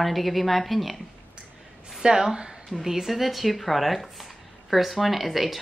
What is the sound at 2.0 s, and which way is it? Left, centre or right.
A woman's voice, centre.